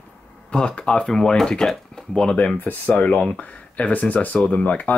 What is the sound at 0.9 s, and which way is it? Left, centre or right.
Speech, centre.